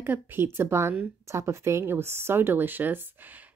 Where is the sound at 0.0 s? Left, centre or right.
Right.